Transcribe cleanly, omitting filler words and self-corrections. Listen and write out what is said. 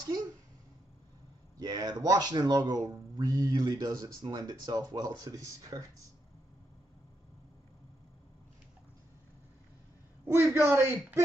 Yeah, the Washington logo really does lend itself well to these cards. We've got a